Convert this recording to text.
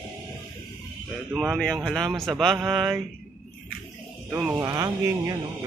Kaya dumami ang halaman sa bahay. Ito mga hangin yan, oh.